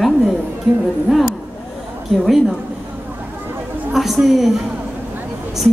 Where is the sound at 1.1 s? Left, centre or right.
Centre.